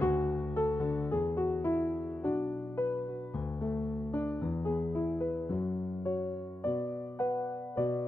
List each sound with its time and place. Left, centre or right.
0.0 s music: left